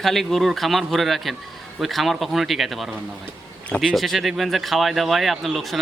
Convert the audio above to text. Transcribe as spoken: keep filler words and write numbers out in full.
খালি গরুর খামার ভরে রাখেন, ওই খামার কখনো টিকাইতে পারবেন না ভাই। দিন শেষে দেখবেন যে খাওয়াই দাওয়াই আপনার লোকসান।